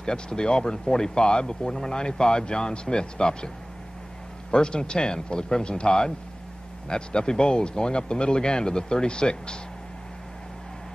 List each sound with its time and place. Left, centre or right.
0.0 s speech: left